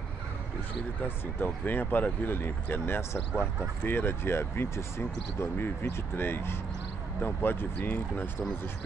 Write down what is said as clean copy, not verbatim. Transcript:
Por isso que ele está assim. Então venha para a Vila Olímpica, é nessa quarta-feira, dia 25 de 2023. Então pode vir que nós estamos esperando.